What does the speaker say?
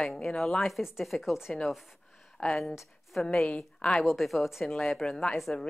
You know, life is difficult enough, and for me, I will be voting Labour, and that is a